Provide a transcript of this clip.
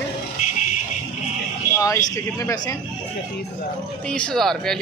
हाँ, इसके कितने पैसे हैं? 30,000 रुपये।